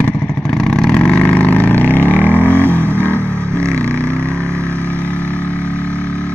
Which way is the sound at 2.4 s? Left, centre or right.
Right.